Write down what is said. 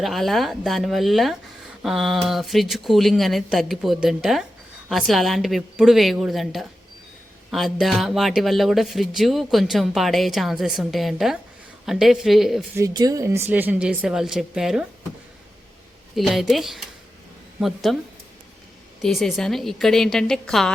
అలా దానివల్ల fridge cooling అనేది తగ్గిపోద్దంట. అసలు అలాంటివి ఎప్పుడు వేయకూడదంట. వాటి వల్ల కూడా ఫ్రిడ్జ్ కొంచెం పాడయ్యే ఛాన్సెస్ ఉంటాయంట. అంటే ఫ్రిడ్జ్ ఇన్సులేషన్ చేసే వాళ్ళు చెప్పారు. ఇలా అయితే మొత్తం తీసేసాను. ఇక్కడ ఏంటంటే.